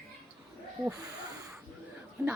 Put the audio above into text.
উফ, মানে।